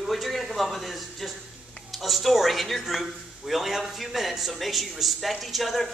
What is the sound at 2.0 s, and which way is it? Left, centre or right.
Speech, centre.